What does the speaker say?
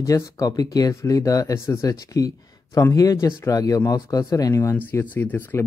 Just copy carefully the SSH key. From here, just drag your mouse cursor and once you see this clip.